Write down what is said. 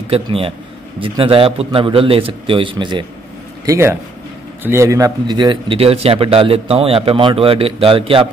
दिक्कत नहीं है, जितना चाहे आप उतना विड्रॉल ले सकते हो इसमें से, ठीक है। चलिए अभी मैं अपनी डिटेल्स यहाँ पे डाल देता हूँ। यहाँ पे अमाउंट वगैरह डाल के आप।